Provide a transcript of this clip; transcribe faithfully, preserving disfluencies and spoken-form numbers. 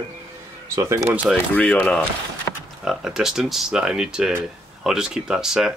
So I think once I agree on a, a, a distance that I need to, I'll just keep that set.